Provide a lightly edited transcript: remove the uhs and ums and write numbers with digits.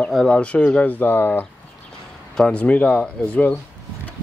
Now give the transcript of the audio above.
I'll show you guys the transmitter as well.